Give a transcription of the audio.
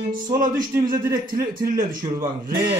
Sola düştüğümüzde direkt trille düşüyoruz. Bakın. Re,